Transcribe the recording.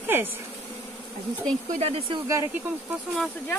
Esqueça. A gente tem que cuidar desse lugar aqui como se fosse o nosso diamante.